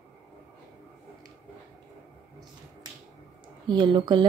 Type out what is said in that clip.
Yellow colour.